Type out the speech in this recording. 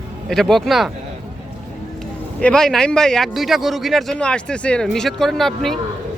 এটা বকনা। এ ভাই নাইম ভাই, এক দুইটা গরু কেনার জন্য আসতেছে, নিষেধ করেন না আপনি?